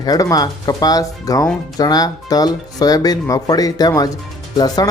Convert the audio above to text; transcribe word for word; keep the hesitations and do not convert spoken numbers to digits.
હેડમાં કપાસ, ઘઉં, ચણા, તલ, સોયાબીન, મગફળી તેમજ લસણ.